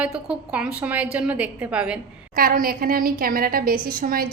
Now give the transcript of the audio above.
হয়তো খুব কম সময়ের জন্য দেখতে পাবেন, কারণ এখানে আমি ক্যামেরাটা বেশি সময়ের।